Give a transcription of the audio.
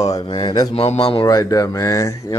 Man. That's my mama right there, man. You know